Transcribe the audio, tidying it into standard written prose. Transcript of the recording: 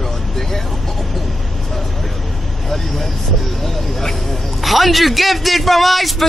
Damn. How do you manage to do that? 100 gifted from Ice.